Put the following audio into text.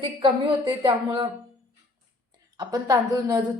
ती कमी होते, त्यामुळं आपण तांदूळ न धुता.